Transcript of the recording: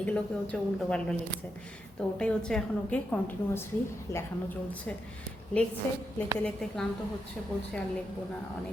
এগুলোকে হচ্ছে উল্টো পাল্টো লিখছে। তো ওটাই হচ্ছে এখন ওকে কন্টিনিউয়াসলি লেখানো চলছে। লিখছে, লিখতে লিখতে ক্লান্ত হচ্ছে, বলছে আর লিখবো না, অনেক।